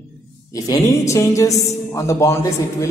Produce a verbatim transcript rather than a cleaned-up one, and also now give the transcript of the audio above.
If any changes on the boundaries, it will.